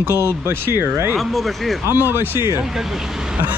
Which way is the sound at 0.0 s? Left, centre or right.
Right.